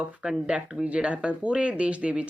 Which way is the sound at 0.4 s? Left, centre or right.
Right.